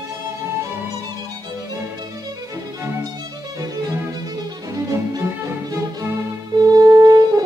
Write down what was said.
(no speech)